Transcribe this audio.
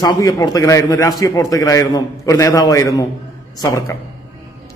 സാമൂഹിക പ്രവർത്തകനായിരുന്നു, രാഷ്ട്രീയ പ്രവർത്തകനായിരുന്നു, ഒരു നേതാവായിരുന്നു സവർക്കർ.